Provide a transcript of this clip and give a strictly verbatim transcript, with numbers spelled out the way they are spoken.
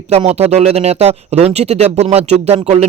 মথা দলের নেতা রঞ্জিত দেববর্মা যোগদান করলেন।